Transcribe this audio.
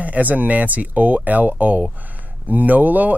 as in Nancy, O-L-O. Nolo.